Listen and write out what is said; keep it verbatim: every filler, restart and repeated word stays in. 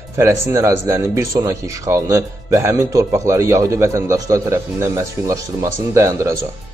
Fələstin ərazilərinin bir sonrakı işğalını və həmin torpaqları yəhudi vətəndaşlar tərəfindən məskunlaşdırılmasını dayandıracaq.